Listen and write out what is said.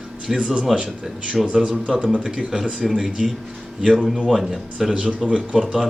Слід зазначити, що за результатами таких агресивних дій є руйнування серед житлових кварталів.